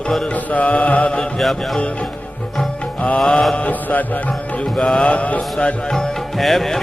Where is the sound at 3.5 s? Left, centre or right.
Left.